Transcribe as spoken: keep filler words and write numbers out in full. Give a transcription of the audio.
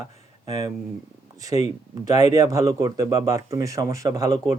সেই ডায়রিয়া ভালো করতে বা বাথরুমের সমস্যা ভালো করতে।